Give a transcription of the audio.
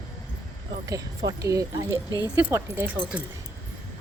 Okay, 40 వేసి 40 days అవుతుంది.